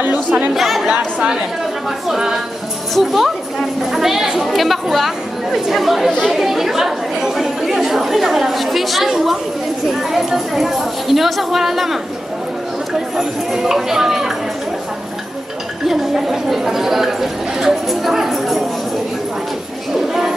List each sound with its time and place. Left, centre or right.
0.1 s speech: right
0.6 s chatter: centre
1.9 s a woman's voice: centre
13.1 s speech: centre
15.9 s a woman's voice: centre
20.1 s a sound: centre